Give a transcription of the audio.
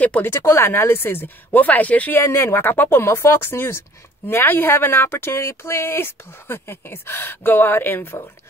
Political analysis. Wọ́n fa ìṣe CNN wàkàpọ̀pọ̀ mọ́ Fox News. Now you have an opportunity, please, please go out and vote.